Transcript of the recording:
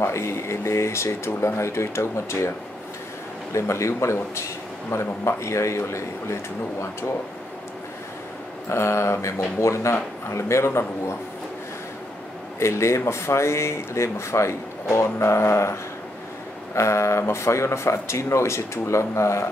E le se tulaga e toe taumatea le maliu ma le oti ma le mama'i ai o le atunuu atoa. Mea muamua lena. A o le mea lona lua, e le mafai, le mafai ona mafai ona faatino i se tulaga.